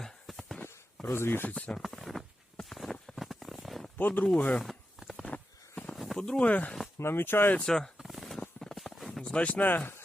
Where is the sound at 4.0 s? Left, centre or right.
Left.